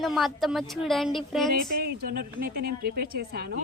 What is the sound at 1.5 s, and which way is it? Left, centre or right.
Speech, right.